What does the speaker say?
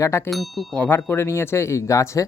জায়গাটা কিন্তু কভার করে নিয়েছে এই গাছে।